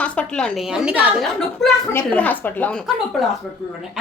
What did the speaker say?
హాస్పిటల్లో అండి, అన్ని కాదు. నొప్పుల హాస్పిటల్. నొప్పుల హాస్పిటల్, అవును. ఒక్క నొప్పుల హాస్పిటల్లోనే.